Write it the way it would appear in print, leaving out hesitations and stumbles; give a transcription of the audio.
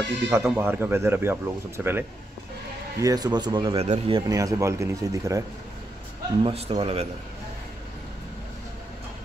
बाकी दिखाता हूँ बाहर का वेदर अभी आप लोगों को। सबसे पहले ये है सुबह सुबह का वेदर, ये अपने यहाँ से बालकनी से ही दिख रहा है, मस्त वाला वेदर।